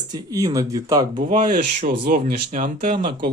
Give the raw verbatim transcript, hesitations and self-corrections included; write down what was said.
Іноді так буває, що зовнішня антена, коли